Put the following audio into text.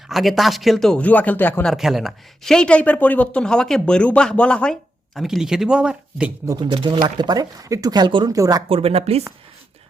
আগে তাস খেলতো, জুয়া খেলতো, এখন আর খেলে না। সেই টাইপের পরিবর্তন হওয়াকে বেরুবাহ বলা হয়। আমি কি লিখে দিব আবার? দিই, নতুনদের জন্য লাগতে পারে, একটু খেয়াল করুন, কেউ রাগ করবেন না প্লিজ।